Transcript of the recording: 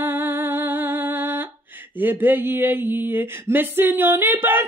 Ebe yie yie. Mesi nea onipa.